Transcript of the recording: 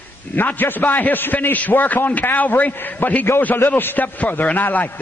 Not just by His finished work on Calvary, but He goes a little step further, and I like